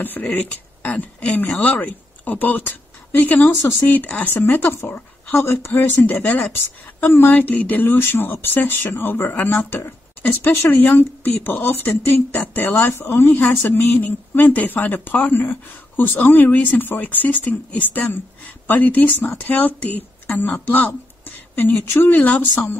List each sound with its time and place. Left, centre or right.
0.0 s speech: left
4.5 s speech: left
6.5 s speech: left
21.5 s speech: left